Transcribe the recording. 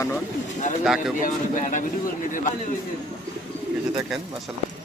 ডাকে খুব সুন্দর। এই যে দেখেন মাশাআল্লাহ।